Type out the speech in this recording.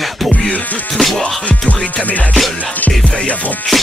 Pour mieux te voir, te rétamer la gueule. Éveille avant que tu